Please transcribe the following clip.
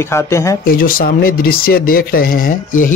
दिखाते हैं। ये जो सामने दृश्य देख रहे हैं यही।